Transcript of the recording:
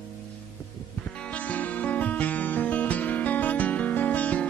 (no speech)